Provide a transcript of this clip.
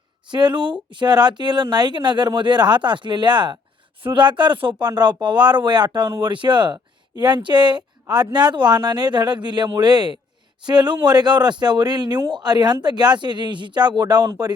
सेलू शहरातील नाईक नगरमध्ये राहत असलेल्या सुधाकर सोपानराव पवार, वय 58 वर्ष, यांचे अज्ञात वाहनाने धडक दिल्यामुळे सेलू मोरेगाव रस्त्यावरील न्यू अरिहंत गॅस एजन्सीच्या गोडाऊन.